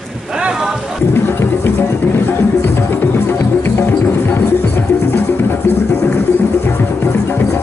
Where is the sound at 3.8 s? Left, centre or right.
Left.